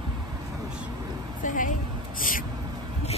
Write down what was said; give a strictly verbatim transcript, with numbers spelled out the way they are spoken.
Say hey.